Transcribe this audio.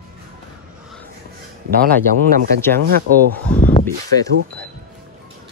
Đó là giống năm cánh trắng HO bị phê thuốc.